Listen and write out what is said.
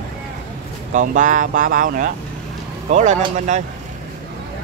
Còn ba bao nữa. Cố lên anh Minh ơi.